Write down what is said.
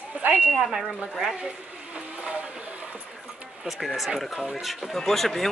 Because I ain't trying to have my room look ratchet. Must be nice to go to college. No bullshit being.